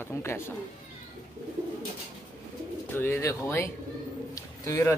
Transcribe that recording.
हूँ कैसा। तो ये देखो भाई, तो ये रहा।